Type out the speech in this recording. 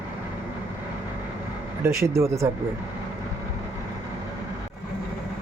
এটা সিদ্ধ হতে থাকবে।